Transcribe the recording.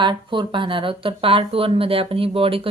Part 4 पाहणार आहोत. तर पार्ट 1मध्ये आपण ही बॉडी.